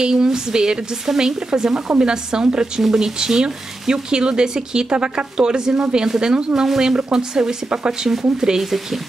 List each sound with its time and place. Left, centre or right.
0.0 s speech: centre
8.1 s speech: centre